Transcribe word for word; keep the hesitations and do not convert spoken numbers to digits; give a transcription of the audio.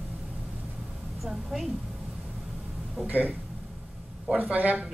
It's unclean. Okay. What if I happen